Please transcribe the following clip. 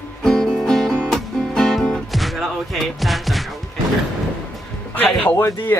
我覺得 OK，得就咁。係好一啲嘅。